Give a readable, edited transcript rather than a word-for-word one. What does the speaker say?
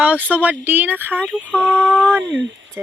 สวัสดีนะคะทุกคนเจ